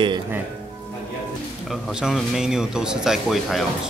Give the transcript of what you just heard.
嘿。好像 menu 都是在柜台哦。